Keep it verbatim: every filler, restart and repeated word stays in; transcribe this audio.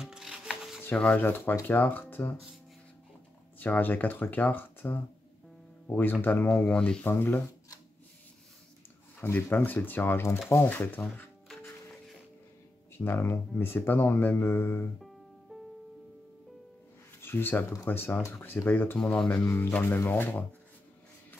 Tirage à trois cartes, tirage à quatre cartes, horizontalement ou en épingle. En épingle, c'est le tirage en croix en fait, hein, finalement. Mais c'est pas dans le même... Euh... Si, c'est à peu près ça, sauf que c'est pas exactement dans le même, dans le même ordre.